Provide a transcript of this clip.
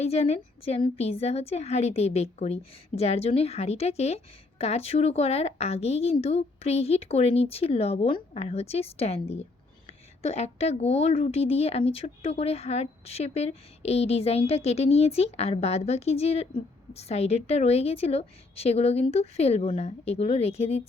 জানেন যে আমি পিৎজা হচ্ছে হাঁড়িতেই বেক করি, যার জন্যে হাঁড়িটাকে কাজ শুরু করার আগেই কিন্তু প্রিহিট করে নিচ্ছি লবণ আর হচ্ছে স্ট্যান্ড দিয়ে। তো একটা গোল রুটি দিয়ে আমি ছোট্ট করে হার্ট শেপের এই ডিজাইনটা কেটে নিয়েছি, আর বাদবাকি যে সাইডেরটা রয়ে গেছিলো সেগুলো কিন্তু ফেলবো না, এগুলো রেখে দিচ্ছি।